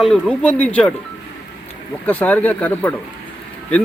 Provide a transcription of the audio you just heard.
రూపొందించాడు. ఒక్కసారిగా కనపడవు.